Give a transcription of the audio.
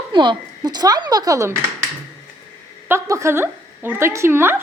Mu? Mutfağa mı bakalım? Bak bakalım. Orada kim var?